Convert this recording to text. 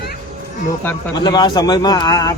લોકાર્પણ. મતલબ આ સમયમાં આ.